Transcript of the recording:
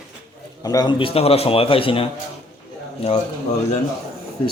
আমরা এখন বিছনা করার সময় পাইছি না।